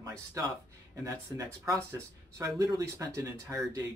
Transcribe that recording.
My stuff, and that's the next process. So I literally spent an entire day.